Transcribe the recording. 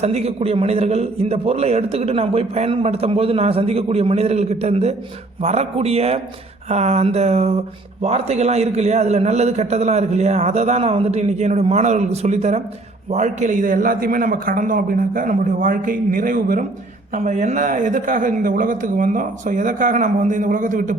சந்திக்கக்கூடிய மனிதர்கள், இந்த பொருளை எடுத்துக்கிட்டு நான் போய் பயன்படுத்தும் போது நான் சந்திக்கக்கூடிய மனிதர்கள்கிட்டேருந்து வரக்கூடிய அந்த வார்த்தைகள்லாம் இருக்கு இல்லையா, அதில் நல்லது கெட்டதெல்லாம் இருக்கு இல்லையா, அதை தான் நான் வந்துட்டு இன்றைக்கி என்னுடைய மாணவர்களுக்கு சொல்லித்தரேன். வாழ்க்கையில் இதை எல்லாத்தையுமே நம்ம கடந்தோம் அப்படின்னாக்கா நம்மளுடைய வாழ்க்கை நிறைவு பெறும். நம்ம எதற்காக இந்த உலகத்துக்கு வந்தோம், ஸோ எதற்காக நம்ம வந்து இந்த உலகத்தை விட்டு